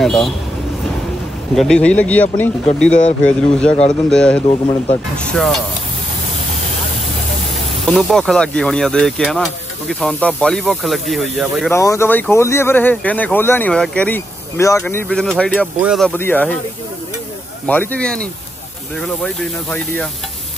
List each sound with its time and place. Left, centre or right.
0.0 s speech: centre
1.5 s speech: centre
4.5 s speech: centre
5.1 s speech: centre
7.9 s speech: centre
17.6 s speech: centre